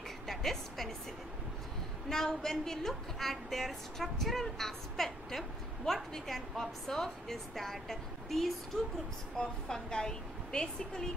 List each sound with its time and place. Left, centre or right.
0.3 s music: centre
2.0 s a woman's voice: centre
9.4 s a woman's voice: centre